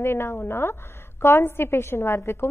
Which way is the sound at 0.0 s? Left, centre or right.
Left.